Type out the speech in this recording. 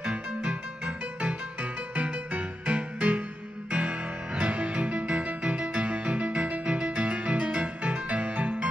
(no speech)